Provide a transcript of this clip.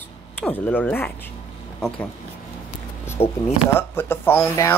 Oh, there's a little latch. Okay. Just open these up. Put the phone down.